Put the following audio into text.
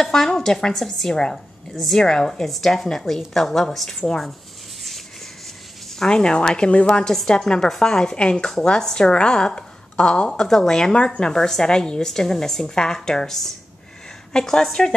The final difference of 0. 0 is definitely the lowest form. I know I can move on to step number 5 and cluster up all of the landmark numbers that I used in the missing factors. I cluster